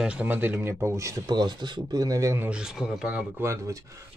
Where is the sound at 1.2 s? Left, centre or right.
Right.